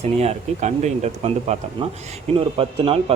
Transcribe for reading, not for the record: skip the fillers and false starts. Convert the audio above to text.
சினையாக இருக்குது. கன்றுன்றதுக்கு வந்து பார்த்தோம்னா இன்னொரு 10 நாள்.